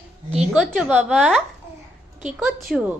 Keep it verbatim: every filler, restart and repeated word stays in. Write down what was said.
কি করছো বাবা, কি করছো?